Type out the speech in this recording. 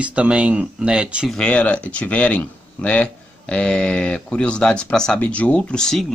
Também, né, tiverem, né, curiosidades para saber de outro signo.